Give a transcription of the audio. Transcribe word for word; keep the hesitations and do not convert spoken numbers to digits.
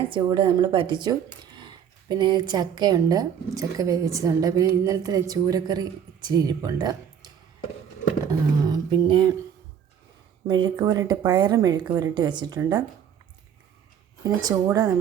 ചൂട് നമ്മൾ പറ്റിച്ചു. പിന്നെ ചക്കയുണ്ട്, ചക്ക വേവിച്ചതുണ്ട്. പിന്നെ ഇന്നലത്തെ ചൂരക്കറി ഇച്ചിരി ഇരിപ്പുണ്ട്. പിന്നെ മെഴുക്ക് പുരട്ടി, പയറ് മെഴുക്ക് പുരട്ടി വെച്ചിട്ടുണ്ട്. പിന്നെ ചൂട.